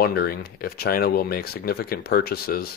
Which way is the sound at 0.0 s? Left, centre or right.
Left.